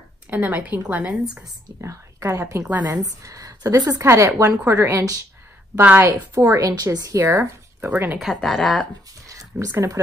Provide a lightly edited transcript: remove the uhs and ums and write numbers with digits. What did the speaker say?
And then my pink lemons, because you know, you gotta have pink lemons. So this is cut at 1/4 inch by 4 inches here, but we're gonna cut that up. I'm just gonna put